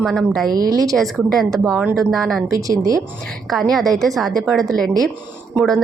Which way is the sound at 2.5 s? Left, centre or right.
Right.